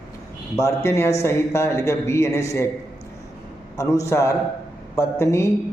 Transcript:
ભારતીય ન્યાય સંહિતા એટલે કે બીએનએસ એક્ટ અનુસાર પત્ની.